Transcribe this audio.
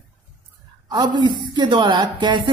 अब इसके द्वारा कैसे